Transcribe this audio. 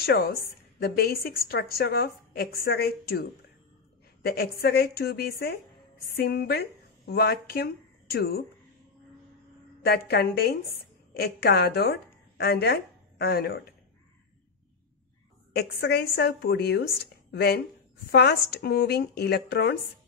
Shows the basic structure of X-ray tube. The X-ray tube is a simple vacuum tube that contains a cathode and an anode. X-rays are produced when fast-moving electrons